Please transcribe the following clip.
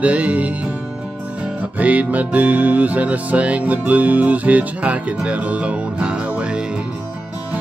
Day. I paid my dues and I sang the blues, hitchhiking down a lone highway.